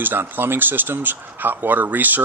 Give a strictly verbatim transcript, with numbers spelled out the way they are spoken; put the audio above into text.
Used on plumbing systems, hot water recirc.